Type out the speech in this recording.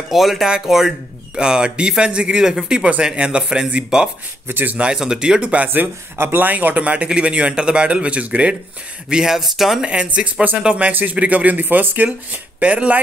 All attack, all defense increase by 50% and the frenzy buff, which is nice on the tier 2 passive, applying automatically when you enter the battle, which is great. We have stun and 6% of max HP recovery on the first skill. Paralyze.